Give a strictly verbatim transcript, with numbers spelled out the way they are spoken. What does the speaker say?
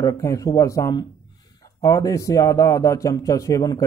रखें। सुबह शाम आधे से आधा आधा चमचा सेवन करें।